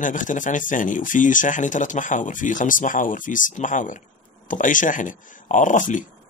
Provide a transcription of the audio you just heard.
بيختلف عن الثاني، وفي شاحنة ثلاث محاور، في خمس محاور، في ست محاور. طب أي شاحنة؟ عرف لي.